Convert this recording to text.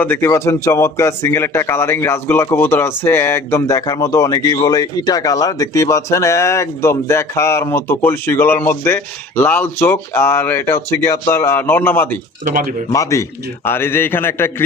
দেখতে পাচ্ছেন চমৎকার সিঙ্গেল একটা কালারিং রাসগোল্লা কবুতর আছে, একদম দেখার মতো। অনেকেই বলে ইটা কালার, দেখতেই পাচ্ছেন একদম দেখার মতো কলসি গলার মধ্যে লাল চোখ। আর এটা হচ্ছে কি আপনার নর না মাদি? এটা মাদি ভাই। মাদি। আর এই যে এখানে একটা